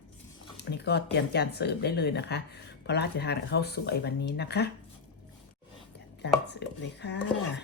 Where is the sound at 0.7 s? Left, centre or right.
Left.